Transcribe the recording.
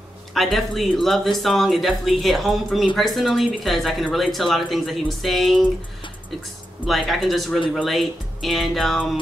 I definitely love this song. It definitely hit home for me personally because I can relate to a lot of things that he was saying. It's like I can just really relate. And